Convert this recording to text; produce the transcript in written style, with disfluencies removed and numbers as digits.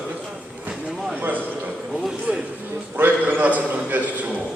Немає запитань? Голосуємо. Проект 1305 в цілому.